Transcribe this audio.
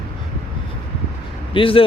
Biz de.